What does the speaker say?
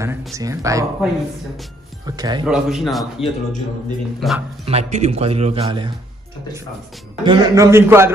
Sì, vai. No, qua inizia. Ok. Però la cucina, io te lo giuro, non devi entrare. Ma è più di un quadrilocale. C'è tre stanze. Non mi inquadro.